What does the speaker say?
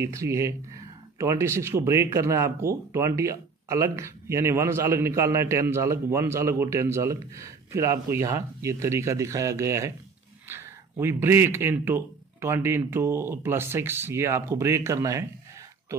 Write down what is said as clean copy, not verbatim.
3 है। 26 को ब्रेक करना है आपको, 20 अलग यानी वन्स अलग निकालना है, टेन्स अलग, वन्स अलग और टेन्स अलग। फिर आपको यहाँ ये तरीका दिखाया गया है, we break into 20 into plus 6, ये आपको ब्रेक करना है। तो।